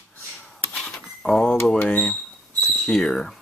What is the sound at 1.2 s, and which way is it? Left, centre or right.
Speech, centre.